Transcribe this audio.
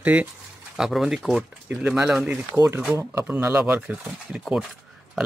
அப்புறம் வந்து கோட், இதில் மேலே வந்து இது கோட் இருக்கும், அப்புறம் நல்லா ஒர்க் இருக்கும். இது கோட்.